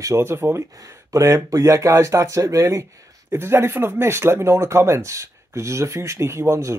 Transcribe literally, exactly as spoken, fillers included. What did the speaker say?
Sort it for me. But um, but yeah, guys, that's it really. If there's anything I've missed, let me know in the comments, because there's a few sneaky ones as